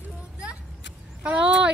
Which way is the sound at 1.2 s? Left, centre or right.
Right.